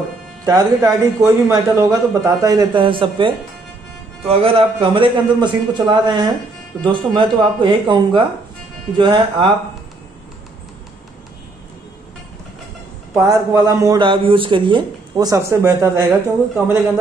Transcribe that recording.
Target ID कोई भी metal होगा तो बताता ही रहता है सब पे। तो अगर आप कमरे के अंदर मशीन को चला रहे हैं तो दोस्तों मैं तो आपको यही कहूँगा कि जो है आप पार्क वाला मोड आप यूज करिए, वो सबसे बेहतर रहेगा, क्योंकि कमरे के अंदर।